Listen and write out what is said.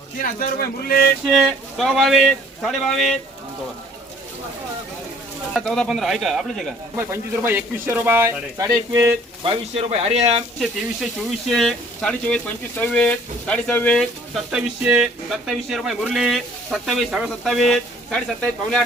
3000 रुपये मुरले, 122, 22.5, 14, 15 आहे का आपलेच आहे का? रुपये 25 रुपये, 2100 रुपये, 21.5, 2200 रुपये, अरे 2300, 2400, 24.5, 25, 26, 26.5, 2700, 2700 रुपये मुरले, 27, 27.5, 27.5, 7.75.